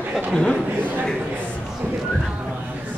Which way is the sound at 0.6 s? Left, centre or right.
Right.